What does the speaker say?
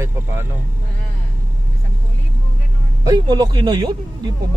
Kahit pa paano. Mga 10,000, gano'n. Ay, malaki na yun. Hindi pa.